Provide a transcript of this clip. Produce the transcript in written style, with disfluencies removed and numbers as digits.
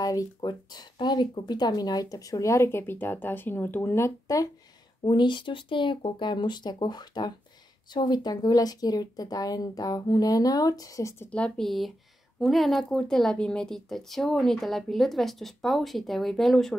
Päevikut. Päeviku pidamine aitab sul järge pidada sinu tunnete, unistuste ja kogemuste kohta. Soovitan ka üles kirjutada enda unenäod, sest et läbi unenägude, läbi meditatsioonide, läbi lõdvestuspauside võib elu sul